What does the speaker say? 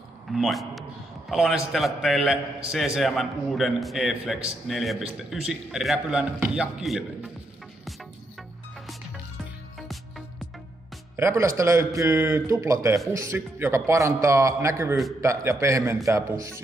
Moi! Haluan esitellä teille CCM:n uuden E-Flex 4.9 räpylän ja kilven. Räpylästä löytyy tupla T-pussi, joka parantaa näkyvyyttä ja pehmentää pussia.